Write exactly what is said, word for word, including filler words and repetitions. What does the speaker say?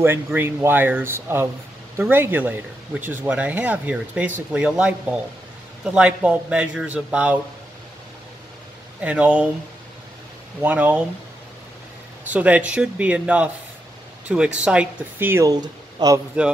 And green wires of the regulator, which is what I have here. It's basically a light bulb. The light bulb measures about an ohm, one ohm. So that should be enough to excite the field of the